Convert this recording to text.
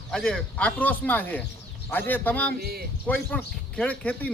આજે આક્રોશમાં છે. આજે તમામ કોઈ પણ ખેતી.